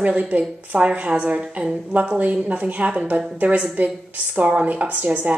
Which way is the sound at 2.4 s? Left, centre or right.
Right.